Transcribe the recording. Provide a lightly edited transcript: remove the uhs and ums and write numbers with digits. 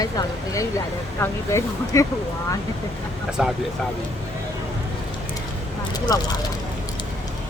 အဲ့ဆောင်တကယ်ယူလာတော့ကောင်းကြီးပဲတော့ဝါ အစားပြီအစားပြီ ခုလောက်ဝါလာ။